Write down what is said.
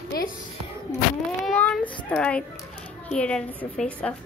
This monster right here, that is the face of